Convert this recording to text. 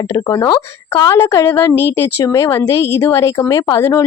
இருக்கணும். காலக்கெடுவை நீட்டிச்சுமே வந்து இது வரைக்குமே 11.